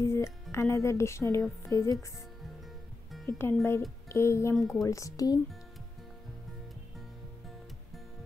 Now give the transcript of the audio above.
This is another dictionary of physics written by A.M. Goldstein.